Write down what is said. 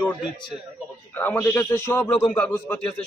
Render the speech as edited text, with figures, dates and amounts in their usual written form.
জোর দিচ্ছে। আর আমাদের কাছে সব রকম কাগজপাতি আছে।